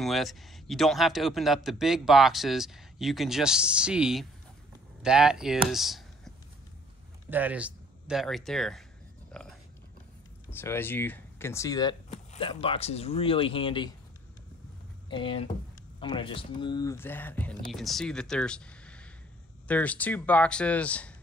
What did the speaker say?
With. You don't have to open up the big boxes. You can just see that is that right there. So as you can see, that box is really handy. And I'm gonna just move that, and you can see that there's two boxes.